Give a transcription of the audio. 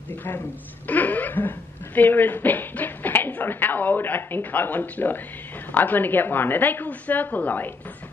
Depends. Vera's depends on how old I think I want to look. I'm going to get one. Are they called circle lights?